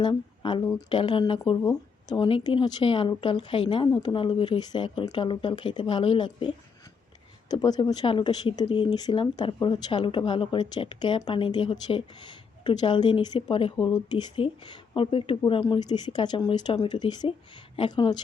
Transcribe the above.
আলুর ডাল রান্না করব। তো অনেক দিন হচ্ছে আলুর ডাল খাই না, নতুন আলু বের হয়েছে, এখন একটু আলুর ডাল খাইতে ভালোই লাগবে। তো প্রথমে হচ্ছে আলুটা সিদ্ধ দিয়ে নিছিলাম, তারপর হচ্ছে আলুটা ভালো করে চটকে পানি দিয়ে হচ্ছে একটু জাল দিয়ে নিছি, পরে হলুদ দিছি, অল্প একটু গুঁড়া মরিচ দিছি, কাঁচামরিচ টমেটো দিছি। এখন হচ্ছে।